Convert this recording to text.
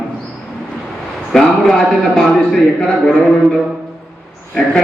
రాముడు ఆచరణ పాలిస్తే ఎక్కడ గొడవలు ఉండవు, ఎక్కడ.